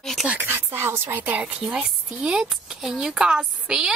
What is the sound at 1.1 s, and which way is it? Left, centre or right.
Speech, right.